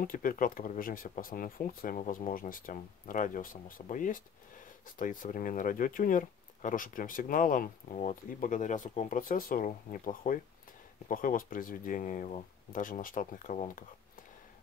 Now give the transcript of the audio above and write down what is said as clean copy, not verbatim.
Ну, теперь кратко пробежимся по основным функциям и возможностям. Радио, само собой, есть. Стоит современный радиотюнер, хороший прием сигнала. Вот, и благодаря звуковому процессору неплохое воспроизведение его, даже на штатных колонках.